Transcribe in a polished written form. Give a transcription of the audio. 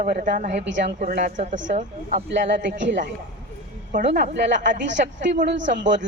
वरदान आहे बीजांकुरणाचं, तसं आपल्याला देखील आहे. म्हणून आपल्याला आदिशक्ती म्हणून संबोधलं.